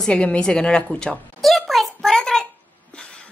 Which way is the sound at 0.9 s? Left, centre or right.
Centre.